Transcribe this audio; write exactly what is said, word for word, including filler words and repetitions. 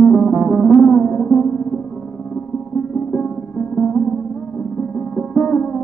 (no speech)